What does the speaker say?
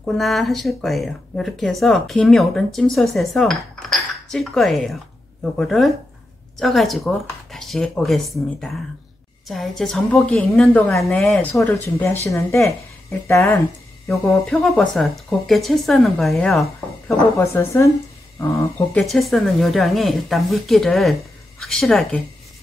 구나 하실 거예요. 이렇게 해서 김이 오른 찜솥에서 찔 거예요. 요거를 쪄가지고 다시 오겠습니다. 자, 이제 전복이 익는 동안에 소를 준비하시는데 일단 요거 표고버섯 곱게 채 써는 거예요. 표고버섯은 곱게 채 써는 요령이 일단 물기를 확실하게.